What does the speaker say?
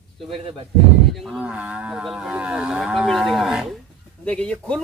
सुबह से बैठे हैं जंगल में, गर्लफ्रेंड को फोन कर रखा, मेला दिखा। देखिए ये खुल।